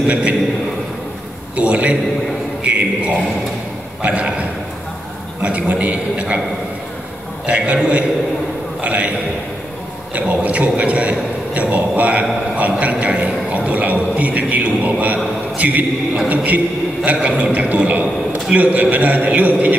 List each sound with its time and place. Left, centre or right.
0.0 s a man's voice: centre
1.6 s a man's voice: right
7.4 s a man's voice: right
10.1 s a man's voice: right
15.5 s mantra: right
16.3 s a man's voice: right